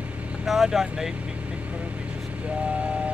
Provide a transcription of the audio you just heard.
No, I don't need a big, big crew. We just.